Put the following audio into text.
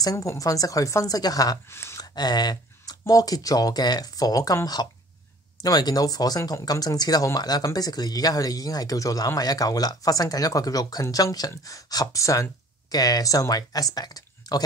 星盤分析去分析一下摩羯座嘅火金合，因為見到火星同金星黐得好埋啦，咁 basically 而家佢哋已經係叫做攬埋一嚿噶啦，發生緊一個叫做 conjunction 合相嘅相位 aspect。OK。